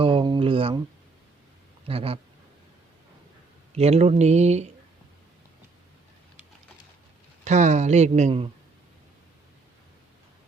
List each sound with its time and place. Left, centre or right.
0.0 s a sound: centre
1.9 s speech: right
3.8 s speech: right
7.4 s speech: right